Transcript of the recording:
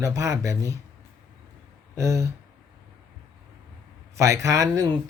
ภาพแบบนี้ เออ ฝ่ายค้านซึ่ง